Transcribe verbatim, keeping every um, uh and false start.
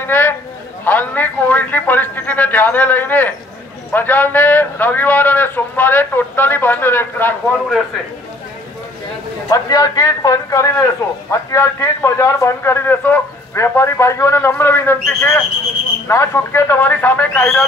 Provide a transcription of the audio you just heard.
હાલની કોવિડની પરિસ્થિતિને ધ્યાને લઈને બજારને રવિવાર અને સોમવારે ટોટલી બંધ રાખવાનું રહેશે. અત્યારથી જ બંધ કરી દેશો, અત્યારથી જ બજાર બંધ કરી દેશો. વેપારી ભાઈઓને નમ્ર વિનંતી છે, ના છૂટકે તમારી સામે કાયદા.